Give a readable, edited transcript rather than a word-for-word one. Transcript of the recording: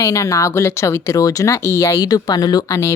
అయిన నాగుల చవితి రోజున ఈ 5 పనులు అనేవి.